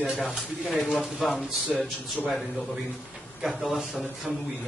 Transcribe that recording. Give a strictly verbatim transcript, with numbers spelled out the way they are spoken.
Tuag at, dwi wedi gwneud rhyw advanced search yn Tryweryn fel bod fi'n gadael allan y canwyni.